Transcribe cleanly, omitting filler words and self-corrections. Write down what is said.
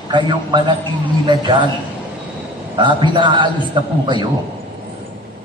Kayong manatili na dyan. Pinaalis na po kayo.